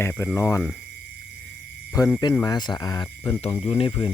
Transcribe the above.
ให้เพิ่นนอน เพิ่นเป็นหมาสะอาด เพิ่นต้องอยู่ในพื้น